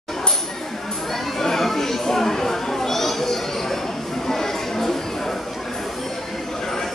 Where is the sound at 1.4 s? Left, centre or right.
Centre.